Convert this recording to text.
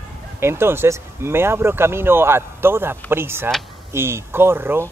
Entonces me abro camino a toda prisa y corro.